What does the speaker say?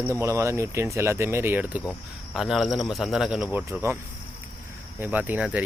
மூலமாக தான் நியூட்ரியன்ஸ் எல்லாத்தையுமே இது எடுத்துக்கும். அதனால தான் நம்ம சந்தன கன்று போட்டிருக்கோம். நீங்கள் பார்த்தீங்கன்னா தெரியும்.